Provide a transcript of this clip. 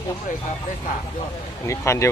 คุ้มเลยครับได้3ยอด อันนี้พันธุ์เดียว